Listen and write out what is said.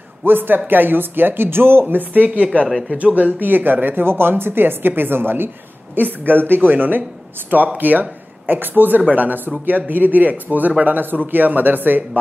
वो स्टेप क्या यूज किया कि जो मिस्टेक ये कर रहे थे, जो गलती ये कर रहे थे, वो कौन सी थी? एस्केपिज्म वाली। इस गलती को इन्होंने स्टॉप किया, एक्सपोजर बढ़ाना शुरू किया, धीरे धीरे एक्सपोजर बढ़ाना शुरू किया, मदर से।